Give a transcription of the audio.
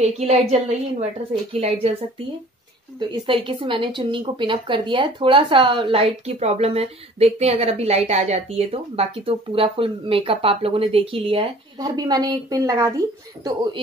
एक ही लाइट जल रही है, इन्वर्टर से एक ही लाइट जल सकती है। तो इस तरीके से मैंने चुन्नी को पिनअप कर दिया है। थोड़ा सा लाइट की प्रॉब्लम है, देखते हैं अगर अभी लाइट आ जाती है तो। बाकी तो पूरा फुल मेकअप आप लोगों ने देख ही लिया है। इधर भी मैंने एक पिन लगा दी, तो।